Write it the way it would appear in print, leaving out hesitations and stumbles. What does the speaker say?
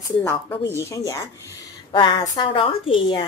Sinh lọt đó quý vị khán giả. Và sau đó thì.